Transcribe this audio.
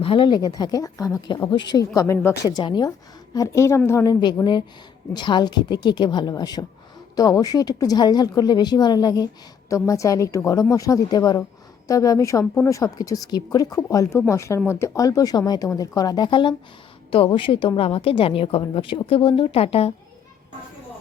ভালো লেগে থাকে আমাকে অবশ্যই কমেন্ট বক্সে জানিও। আর এইরকম ধরনের বেগুনের ঝাল খেতে কে কে ভালোবাসো? তো অবশ্যই এটা একটু ঝাল ঝাল করলে বেশি ভালো লাগে। তোমরা চাইলে একটু গরম মশলা দিতে পারো, তবে আমি সম্পূর্ণ সব কিছু স্কিপ করে খুব অল্প মশলার মধ্যে অল্প সময়ে তোমাদের করা দেখালাম। তো অবশ্যই তোমরা আমাকে জানিও কমেন্ট বক্সে। ওকে বন্ধু, টাটা।